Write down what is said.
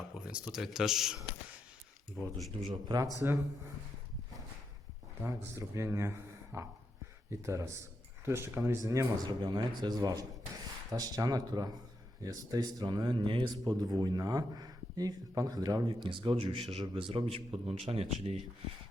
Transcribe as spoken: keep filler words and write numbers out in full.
Więc tutaj też było dość dużo pracy. Tak, zrobienie. A, i teraz. Tu jeszcze kanalizy nie ma zrobionej, co jest ważne. Ta ściana, która jest z tej strony, nie jest podwójna i pan hydraulik nie zgodził się, żeby zrobić podłączenie, czyli